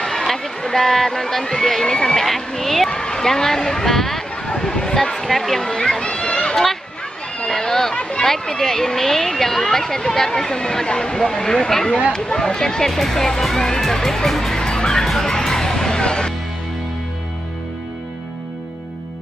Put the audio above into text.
Kasih udah nonton video ini sampai akhir. Jangan lupa subscribe yang belum subscribe. Wah, boleh lo like video ini, jangan lupa share juga ke semua teman-teman. Oke? Share, share, share, share. Bye bye. Assalamualaikum.